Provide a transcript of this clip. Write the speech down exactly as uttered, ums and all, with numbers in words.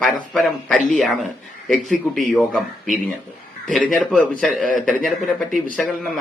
പരസ്പരം തല്ലിയാണ് എക്സിക്യൂട്ടീവ് യോഗം പിരിഞ്ഞത്. തെരഞ്ഞെടുപ്പ് വിശ തെരഞ്ഞെടുപ്പിനെ പറ്റി വിശകലനം.